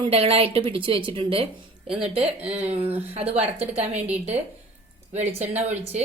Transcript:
ഉണ്ടകളായിട്ട് പിടിച്ചു വെച്ചിട്ടുണ്ട്. എന്നിട്ട് അത് വറുത്തെടുക്കാൻ വേണ്ടിയിട്ട് വെളിച്ചെണ്ണ ഒഴിച്ച്.